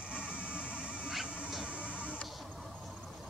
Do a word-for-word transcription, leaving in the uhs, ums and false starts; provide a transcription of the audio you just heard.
(no speech)